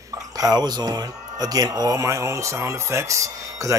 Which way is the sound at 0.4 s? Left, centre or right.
Right.